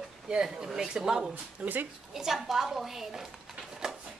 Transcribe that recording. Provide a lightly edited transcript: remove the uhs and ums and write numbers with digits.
Yeah, it makes it bubble. Let me see. It's a bobblehead.